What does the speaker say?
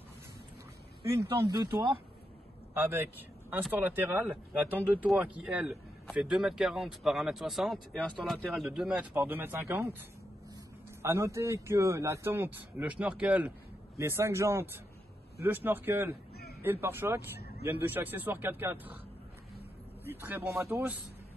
Une tente de toit avec un store latéral, la tente de toit qui elle fait 2,40 m par 1,60 m et un store latéral de 2 m par 2,50 m. À noter que la tente, le snorkel, les 5 jantes, le snorkel et le pare-choc viennent de chez Accessoires 4x4, du très bon matos.